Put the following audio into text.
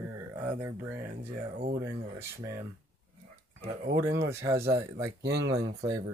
Other brands, yeah, Old English, man. But Old English has that, like, Yuengling flavor.